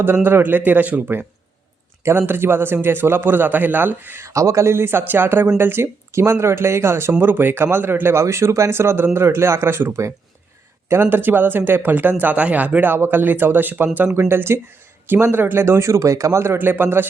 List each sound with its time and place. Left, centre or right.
0.0 s speech: right
4.2 s speech: right
8.2 s speech: right
14.1 s speech: right
15.6 s speech: right
16.6 s speech: right